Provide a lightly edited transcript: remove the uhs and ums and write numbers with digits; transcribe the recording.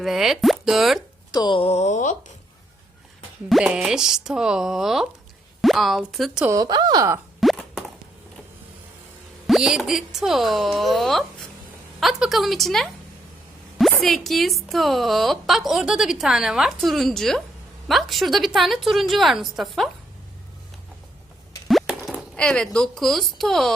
Evet, 4 top. 5 top. 6 top. Aa. 7 top. At bakalım içine. 8 top. Bak orada da bir tane var turuncu. Bak şurada bir tane turuncu var Mustafa. Evet, 9 top.